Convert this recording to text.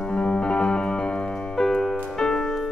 (no speech)